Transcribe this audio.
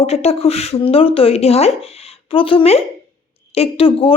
পাউডারটা খুব সুন্দর তৈরি হয়। প্রথমে একটু গোল।